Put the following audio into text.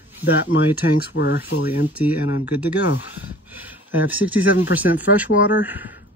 that my tanks were fully empty and I'm good to go. I have 67% fresh water.